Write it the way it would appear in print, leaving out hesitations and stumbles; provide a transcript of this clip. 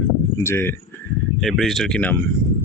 যে এই ব্রিজটার কি নাম।